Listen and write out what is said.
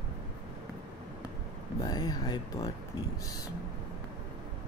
by hypotenuse.